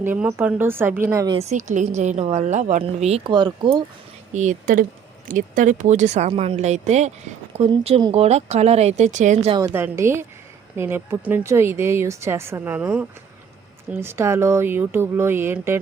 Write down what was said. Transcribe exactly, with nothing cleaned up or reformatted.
నిమ్మపండు సబీనా వేసి క్లీన్ చేయడం వల్ల వన్ వీక్ వరకు ఈ ఇత్తడి ఇత్తడి పూజ సామాన్లు అయితే కొంచెం కూడా కలర్ అయితే చేంజ్ అవ్వదండి. నేను ఎప్పటి నుంచో ఇదే యూస్ చేస్తున్నాను. ఇన్స్టాలో, యూట్యూబ్లో ఏంటంటే.